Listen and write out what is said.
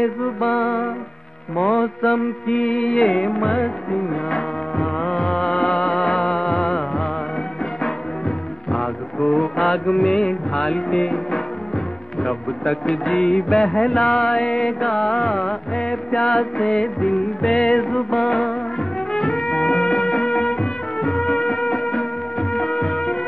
बेज़ुबान, मौसम की ये मस्तियाँ, आग को आग में ढाल के कब तक जी बहलाएगा, ऐ प्यासे दिल बेज़ुबान।